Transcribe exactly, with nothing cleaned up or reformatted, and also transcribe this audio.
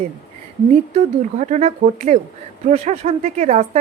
নিত্য দুর্ঘটনা ঘটলেও প্রশাসন থেকে রাস্তা।